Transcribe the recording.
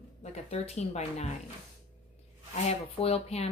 Like a 13 by 9. I have a foil pan.